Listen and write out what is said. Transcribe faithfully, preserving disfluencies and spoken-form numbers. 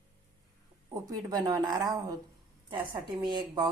उपीट बनवणार आहोत. त्यासाठी मी एक बाउल.